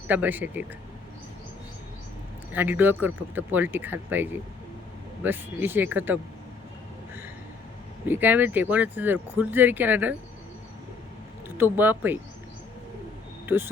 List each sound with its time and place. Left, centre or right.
0.1 s speech: centre
2.5 s speech: centre
8.0 s speech: centre
11.4 s speech: centre
13.4 s a sound: centre